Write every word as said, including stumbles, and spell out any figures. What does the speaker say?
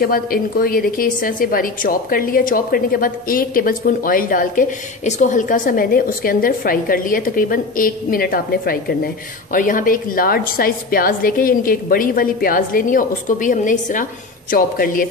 के बाद इनको ये देखिए इस तरह से बारीक चॉप कर लिया। चॉप करने के बाद एक टेबलस्पून ऑयल डाल के इसको हल्का सा मैंने उसके अंदर फ्राई कर लिया। तकरीबन एक मिनट आपने फ्राई करना है। और यहाँ पे एक लार्ज साइज प्याज लेके, यानी कि एक बड़ी वाली प्याज लेनी है और उसको भी हमने इस तरह चॉप कर लिया।